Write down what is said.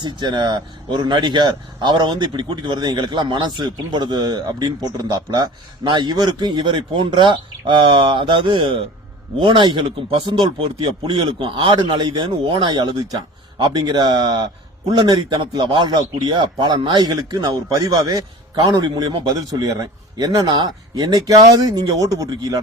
ஒரு நடிகர், அவரை வந்து இப்படி கூட்டிட்டு வர்றது எங்களுக்கெல்லாம் மனசு புண்படுது அப்படின்னு போட்டிருந்தாப்புல. நான் இவருக்கும் இவரை போன்ற அதாவது ஓநாய்களுக்கும் பசுந்தோல் போர்த்திய புலிகளுக்கும் ஆடு நலைதேன்னு ஓநாய் அழுதுச்சான் அப்படிங்கிற குள்ளநெறித்தனத்துல வாழக்கூடிய பல நாய்களுக்கு நான் ஒரு பதிவாவே காணொலி மூலியமா பதில் சொல்லிடுறேன். என்னன்னா, என்னைக்காவது நீங்க ஓட்டு போட்டிருக்கீங்களா?